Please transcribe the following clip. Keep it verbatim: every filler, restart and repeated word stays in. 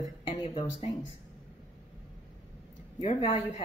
Any of those things. Your value